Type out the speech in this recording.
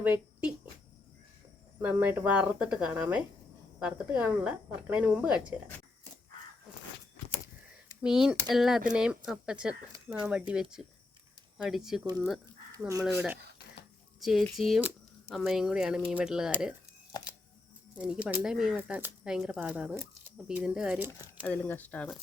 വെട്ടി നന്നായിട്ട് വറുത്തിട്ട് കാണാമേ. വറുത്തിട്ട് കാണില്ല, വറുക്കണതിന് മുമ്പ് കാണിച്ചു തരാം. മീൻ എല്ലാത്തിനെയും അപ്പച്ചൻ വടി വെച്ച് അടിച്ച് കൊന്ന്. നമ്മളിവിടെ ചേച്ചിയും അമ്മയും കൂടിയാണ് മീൻ വെട്ടലുകാർ. എനിക്ക് പണ്ടേ മീൻ വെട്ടാൻ ഭയങ്കര പാടാണ്. അപ്പോൾ ഇതിന്റെ കാര്യം അതിലും കഷ്ടമാണ്.